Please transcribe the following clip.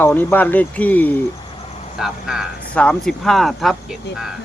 นี่บ้านเลขที่ 35 35/75